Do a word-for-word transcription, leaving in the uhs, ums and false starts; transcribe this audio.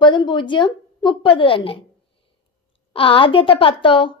മുപ്പതും പൂജ്യം മുപ്പത് തന്നെ. ആദ്യത്തെ പത്തോ?